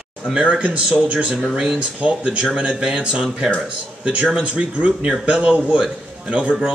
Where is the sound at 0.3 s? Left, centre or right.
Right.